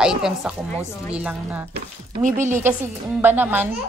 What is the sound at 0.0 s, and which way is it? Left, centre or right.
A woman's voice, centre.